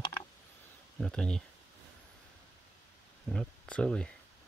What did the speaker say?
Вот они. Вот целый.